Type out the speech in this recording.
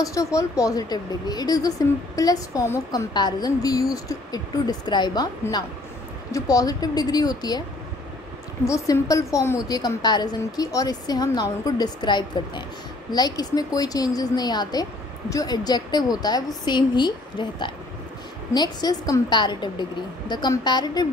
First of all, positive degree. It is the simplest form of comparison. We use it to describe a noun. जो positive degree होती है वो simple form होती है comparison की और इससे हम नाउन को डिस्क्राइब करते हैं। लाइक इसमें कोई चेंजेस नहीं आते, जो एडजेक्टिव होता है वो सेम ही रहता है। Next is comparative degree. The comparative